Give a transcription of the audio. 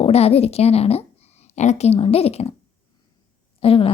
കൂടാതിരിക്കാനാണ് ഇളക്കിയും കൊണ്ടിരിക്കണം. ഒരു